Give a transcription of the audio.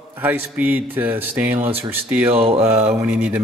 High speed to stainless or steel when you need to